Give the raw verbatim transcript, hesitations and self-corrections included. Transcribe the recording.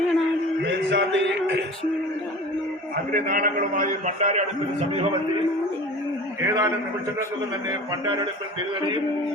മേൽശാന്തി അഗ്നിനാളങ്ങളുമായി പണ്ടാരടുപ്പിന് സമീപമെത്തി. ഏതാനും നിമിഷങ്ങൾക്കകം തന്നെ പണ്ടാരടുപ്പിൽ തിരിതെളിയും.